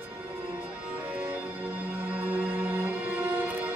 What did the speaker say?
(no speech)